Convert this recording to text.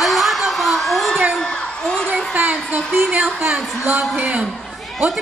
A lot of older fans, the female fans, love him.